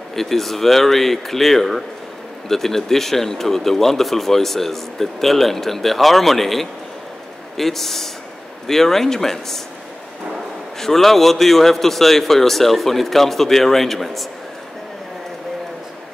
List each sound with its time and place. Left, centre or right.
0.1 s a man's voice: centre
10.8 s a man's voice: centre